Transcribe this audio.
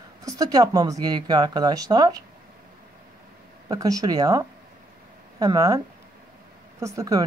Fıstık yapmamız gerekiyor arkadaşlar. Bakın şuraya hemen fıstık örneği.